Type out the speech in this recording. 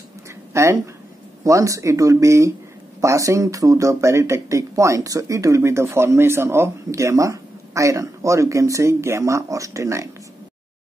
And once it will be passing through the peritectic point, so it will be the formation of gamma iron, or you can say gamma austenite.